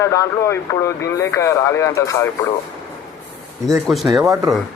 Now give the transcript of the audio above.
దాంట్లో ఇప్పుడు దీని లేక రాలేదంట సార్. ఇప్పుడు ఇదే ఎక్కువ వచ్చినాయా వాటర్?